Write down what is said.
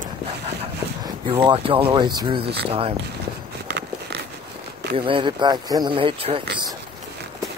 You walked all the way through this time. You made it back in the Matrix.